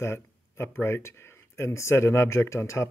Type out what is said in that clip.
that upright and set an object on top.